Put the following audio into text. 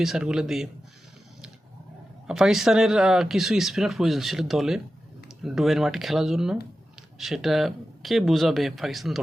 পেসারগুলো দিয়ে। পাকিস্তানের কিছু স্পিনার প্রয়োজন ছিল দলে দুবাইয়ের মাঠে খেলার জন্য, সেটা কে বোঝাবে পাকিস্তান।